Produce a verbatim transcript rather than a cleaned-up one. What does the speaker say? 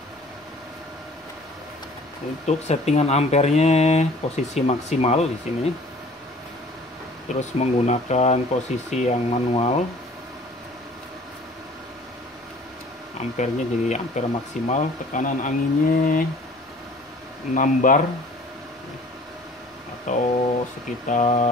Untuk settingan ampernya posisi maksimal di sini. Terus menggunakan posisi yang manual. Ampernya jadi ampere maksimal, tekanan anginnya enam bar atau sekitar.